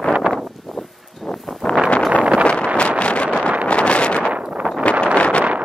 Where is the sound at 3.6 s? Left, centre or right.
Left.